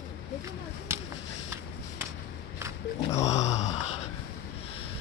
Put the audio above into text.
아.